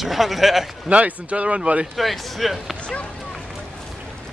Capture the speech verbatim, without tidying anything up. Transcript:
Around the back. Nice. Enjoy the run, buddy. Thanks. Yeah.